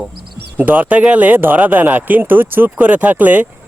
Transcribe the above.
ধরতে গেলে ধরা দেয় না, কিন্তু চুপ করে থাকলে।